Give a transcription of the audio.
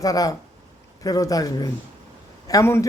তারা ফেরত আসবেন, এমনটি।